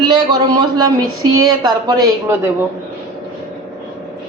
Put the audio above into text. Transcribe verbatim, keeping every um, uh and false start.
গরম মশলা মিশিয়ে তারপরে এইগুলো দেবো।